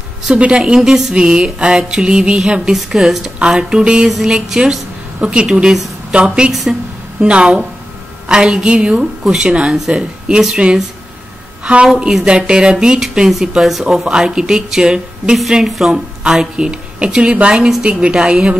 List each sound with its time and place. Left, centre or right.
0.6 s speech: centre
1.1 s speech: centre
3.3 s a woman's voice: centre
6.5 s speech: centre
7.2 s a woman's voice: right
9.2 s speech: centre
9.5 s a woman's voice: right
11.6 s a woman's voice: centre